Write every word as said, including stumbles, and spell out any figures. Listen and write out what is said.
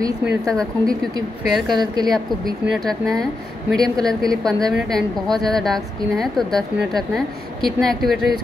बीस मिनट तक रखूँगी, क्योंकि फेयर कलर के लिए आपको बीस मिनट रखना है, मीडियम कलर के लिए पंद्रह मिनट एंड बहुत ज़्यादा डार्क स्किन है तो दस मिनट रखना है। कितना एक्टिवेटर यूज।